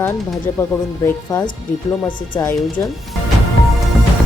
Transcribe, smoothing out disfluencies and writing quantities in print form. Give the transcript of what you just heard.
भाजपकडून ब्रेकफास्ट डिप्लोमसीचं आयोजन.